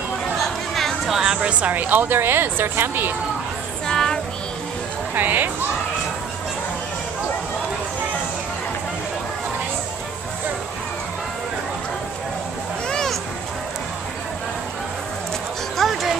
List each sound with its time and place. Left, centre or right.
0.7 s music: centre
1.1 s music: centre
1.5 s speech: right
3.8 s music: centre
5.1 s speech: right
12.8 s a sound: centre
15.8 s music: centre